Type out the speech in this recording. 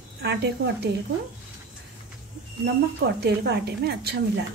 आटे को और तेल को, नमक को और तेल को आटे में अच्छा मिला।